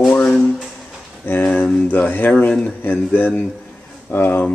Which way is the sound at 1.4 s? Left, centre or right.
Left.